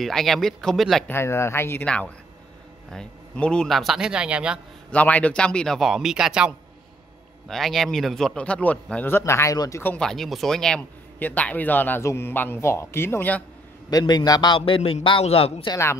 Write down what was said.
Anh em biết không biết lệch hay là hay như thế nào cả. Đấy, module làm sẵn hết cho anh em nhá. Dòng này được trang bị là vỏ mica trong. Đấy, anh em nhìn được ruột nội thất luôn. Đấy, nó rất là hay luôn chứ không phải như một số anh em hiện tại bây giờ là dùng bằng vỏ kín đâu nhá. Bên mình là bên mình bao giờ cũng sẽ làm.